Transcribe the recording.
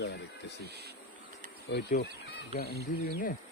দেখতেছি। ওই তো। দিবি নে।